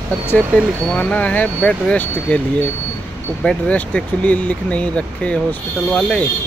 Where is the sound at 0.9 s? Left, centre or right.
Centre.